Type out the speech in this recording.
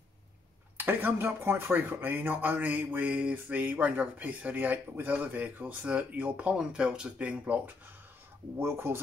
And it comes up quite frequently, not only with the Range Rover P38 but with other vehicles, that your pollen filters being blocked will cause